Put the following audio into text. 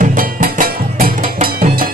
(no speech)